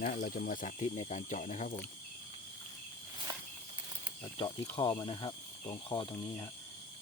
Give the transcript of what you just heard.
นะเราจะมาสาธิตในการเจาะนะครับผม เราเจาะที่ข้อมันนะครับ ตรงข้อตรงนี้ครับ